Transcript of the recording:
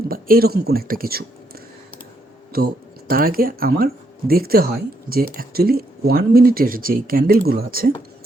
বা এইরকম কোনো একটা কিছু। তো তার আগে আমার দেখতে হয় যে অ্যাকচুয়ালি 1 মিনিটের যেই ক্যান্ডেলগুলো আছে।